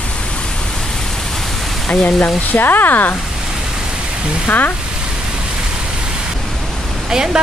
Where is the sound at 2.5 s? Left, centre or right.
Left.